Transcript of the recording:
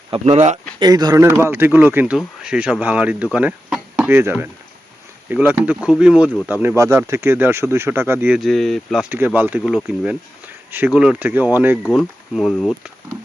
আপনারা এই ধরনের বালতিগুলো কিন্তু সেই সব ভাঙাড়ির দোকানে পেয়ে যাবেন। এগুলো কিন্তু খুবই মজবুত। আপনি বাজার থেকে 150-200 টাকা দিয়ে যে প্লাস্টিকের বালতিগুলো কিনবেন সেগুলোর থেকে অনেক গুণ মজবুত।